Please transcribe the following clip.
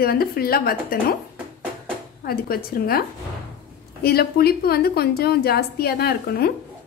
இது வந்து ஃபுல்லாக வற்றணும், அதுக்கு வச்சுருங்க. இதில் புளிப்பு வந்து கொஞ்சம் ஜாஸ்தியாக தான் இருக்கணும்.